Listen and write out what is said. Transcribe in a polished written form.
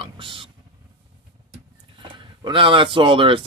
But now that's all there is.